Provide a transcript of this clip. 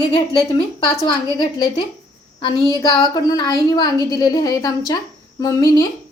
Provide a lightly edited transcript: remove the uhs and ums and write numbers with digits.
घेतले तुम्ही 5 वांगे घेतले ते आणि गावाकडून आईने वांगी दिलेली आहेत आमच्या मम्मीने.